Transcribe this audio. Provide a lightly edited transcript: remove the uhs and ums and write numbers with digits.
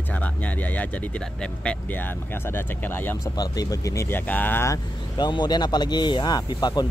Caranya dia ya, jadi tidak dempet dia. Makanya ada ceker ayam seperti begini dia kan. Kemudian apalagi, pipa.